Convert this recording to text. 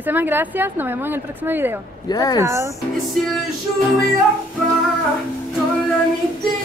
Muchísimas gracias, nos vemos en el próximo video. Yes. Chao, chao. Et si le jour il a pas, dans la nuit.